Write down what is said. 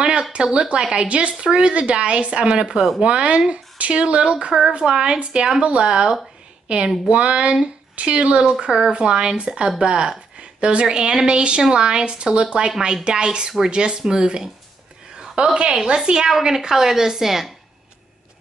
Want it to look like I just threw the dice. I'm going to put 1, 2 little curved lines down below and 1, 2 little curved lines above. Those are animation lines to look like my dice were just moving. Okay, let's see how we're going to color this in.